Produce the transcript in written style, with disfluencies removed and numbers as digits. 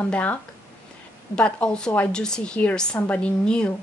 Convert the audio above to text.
Back. But also I do see here somebody new.